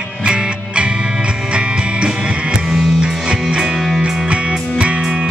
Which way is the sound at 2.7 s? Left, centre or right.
Centre.